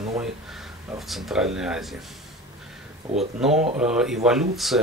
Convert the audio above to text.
В Центральной Азии. Вот. Но эволюция.